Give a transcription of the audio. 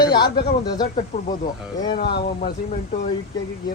ಯಾರು ಬೇಕಾದ್ರೂ ಒಂದು ರೆಸಾರ್ಟ್ ಕಟ್ಬಿಡ್ಬೋದು. ಏನು ಸಿಮೆಂಟು, ಇಟ್ಟಿಗೆ.